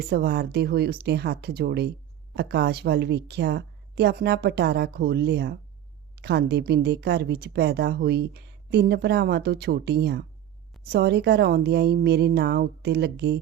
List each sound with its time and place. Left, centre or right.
0.1 s speech: right